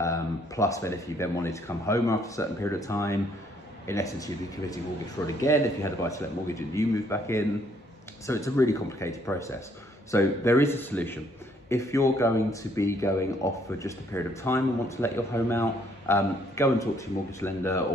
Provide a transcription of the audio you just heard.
Plus then if you then wanted to come home after a certain period of time, in essence, you'd be committing mortgage fraud again if you had a buy-to-let mortgage and you moved back in. So it's a really complicated process. So there is a solution. If you're going to be going off for just a period of time and want to let your home out, go and talk to your mortgage lender.